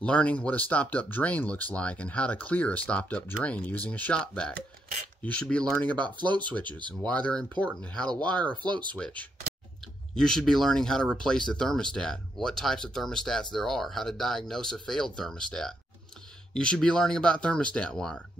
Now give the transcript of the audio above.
Learning what a stopped up drain looks like and how to clear a stopped up drain using a shop vac. You should be learning about float switches and why they're important and how to wire a float switch. You should be learning how to replace a thermostat, what types of thermostats there are, how to diagnose a failed thermostat. You should be learning about thermostat wire.